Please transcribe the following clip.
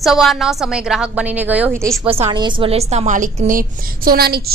સવારના સમયે ગ્રાહક બનીને ગયો. હિતેશ વસાણીએ જ્વેલર્સના માલિકને સોનાની